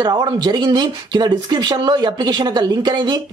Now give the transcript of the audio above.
రావడం జరిగింది. కింద డిస్క్రిప్షన్ లో ఈ అప్లికేషన్ యొక్క లింక్ అనేది.